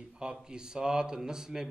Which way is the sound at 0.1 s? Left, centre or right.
Right.